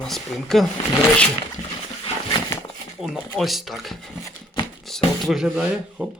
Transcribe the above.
Спинка, до речі, воно ось так. Все от виглядає. Хоп.